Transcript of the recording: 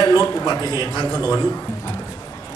ลดอุบัติเหตุทางถนน